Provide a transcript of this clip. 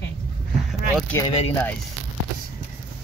Right. Okay, very nice.